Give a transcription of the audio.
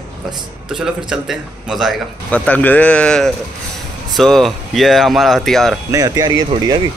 बस। तो चलो फिर चलते हैं, मज़ा आएगा। पतंग। सो ये है हमारा हथियार, नहीं हथियार ये थोड़ी है अभी।